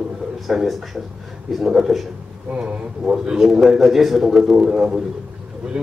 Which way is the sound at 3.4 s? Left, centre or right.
Centre.